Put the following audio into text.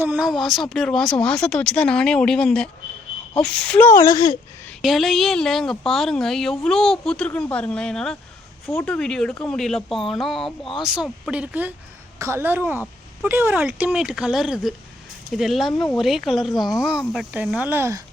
வாசம் அப்படி ஒரு வாசம். வாசத்தை வச்சு தான் நானே ஓடி வந்தேன். அவ்வளோ அழகு. இலையே இல்லை. இங்கே பாருங்கள் எவ்வளோ பூத்துருக்குன்னு பாருங்களேன். என்னால் ஃபோட்டோ வீடியோ எடுக்க முடியலப்பா. ஆனால் வாசம் அப்படி இருக்குது. கலரும் அப்படி ஒரு அல்டிமேட் கலர் இது. இது எல்லாமே ஒரே கலர் தான். பட் என்னால்.